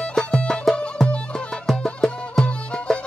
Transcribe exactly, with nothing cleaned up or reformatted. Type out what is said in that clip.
(no speech)